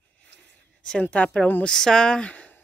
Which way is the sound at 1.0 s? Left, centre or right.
Left.